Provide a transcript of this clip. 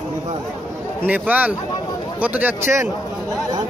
নেপাল। কত যাচ্ছেন?